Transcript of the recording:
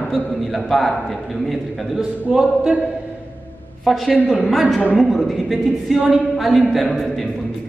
Quindi la parte pliometrica dello squat, facendo il maggior numero di ripetizioni all'interno del tempo indicato.